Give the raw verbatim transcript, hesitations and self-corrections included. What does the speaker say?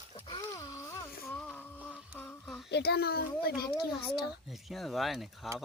এটা না, ওই ভেটকি মাছটা। ভেটকি মাছ বাড়ে না খাওয়া।